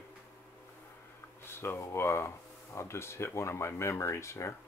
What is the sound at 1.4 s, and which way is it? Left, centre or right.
Speech, left.